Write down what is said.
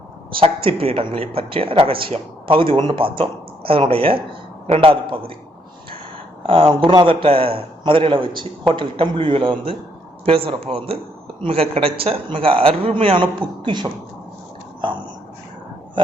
சக்தி பீடங்களை பற்றிய ரகசியம் பகுதி 1 பார்த்தோம். அதனுடைய ரெண்டாவது பகுதி குருநாதர்கிட்ட மதுரையில் வச்சு ஹோட்டல் டெம்பிள்வியூவில் வந்து பேசுகிறப்ப வந்து மிக கிடைச்ச மிக அருமையான பொக்கிஷம். ஆமாம்.